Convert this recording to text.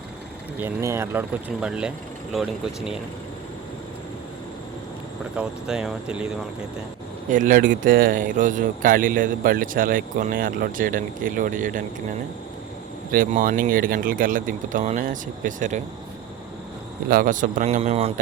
ఇవన్నీ ఎర్లోడ్కి వచ్చిన బండ్లే, లోడింగ్కి వచ్చినాయి అని. ఇప్పటికి అవుతుందో ఏమో తెలియదు మనకైతే. వెళ్ళి అడిగితే ఈరోజు ఖాళీ లేదు, బళ్ళు చాలా ఎక్కువ ఉన్నాయి అన్లోడ్ చేయడానికి, లోడ్ చేయడానికి. నేను రేపు మార్నింగ్ 7 గంటలకల్లా దింపుతామని చెప్పేశారు. ఇలాగ శుభ్రంగా మేము వంట.